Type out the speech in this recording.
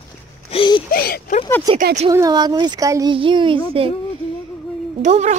Прв пат се качувам на вакви скали, живи се. Добро.